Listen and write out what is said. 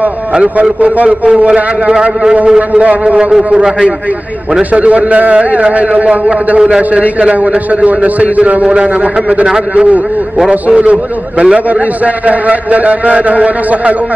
الخلق خلقه والعبد عبده وهو الله الرؤوف الرحيم. ونشهد أن لا إله إلا الله وحده لا شريك له، ونشهد أن سيدنا مولانا محمدا عبده ورسوله، بلغ الرسالة وأدى الأمانة ونصح الأمة.